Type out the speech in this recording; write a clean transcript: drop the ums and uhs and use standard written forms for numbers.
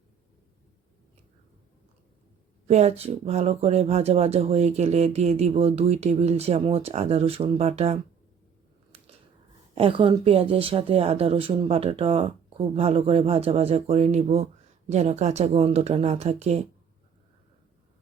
পেঁয়াজ ভালো করে ভাজা ভাজা হয়ে গেলে দিয়ে দিব 2 টেবিল চামচ আদা রসুন বাটা। এখন পেঁয়াজের সাথে আদা রসুন বাটাটা খুব ভালো করে ভাজা ভাজা করে নিব, যেন কাঁচা গন্ধটা না থাকে।